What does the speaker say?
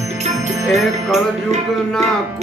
એ કળજુગના.